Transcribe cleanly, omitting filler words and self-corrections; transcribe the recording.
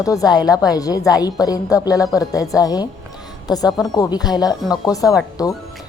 तो जायला पाहिजे, जाईपर्यंत आपल्याला परतायचा आहे. तसा पण कोबी खायला नकोसा वाटतो.